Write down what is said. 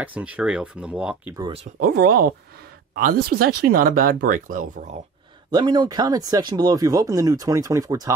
Jackson Chourio from the Milwaukee Brewers. Overall, this was actually not a bad break overall. Let me know in the comment section below if you've opened the new 2024 Top.